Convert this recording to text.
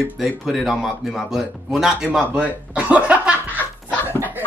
They put it on in my butt. Well, not in my butt.